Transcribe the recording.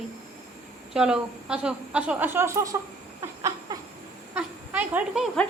চলো আসো আসো আসো আসো আসো, আয়, আয়, আয়, আয়, ঘরে ঢুকাই, ঘরে।